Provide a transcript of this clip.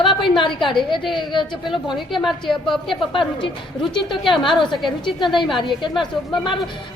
દવા પૈ મારી કાઢે. એટલે પેલો ભણ્યો કે માર કે પપ્પા, રુચિત તો કે અમારો છે, કે રુચિતને નહીં મારીએ, કે મારું.